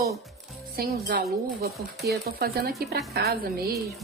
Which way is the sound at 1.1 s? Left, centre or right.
Right.